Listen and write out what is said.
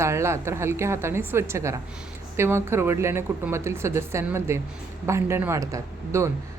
जाळला तर हलक्या हाताने स्वच्छ करा. तेव्हा खरवडल्याने कुटुंबातील सदस्यांमध्ये भांडण वाढतात. 2.